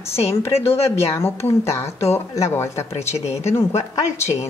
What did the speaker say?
sempre dove abbiamo puntato la volta precedente, dunque al centro.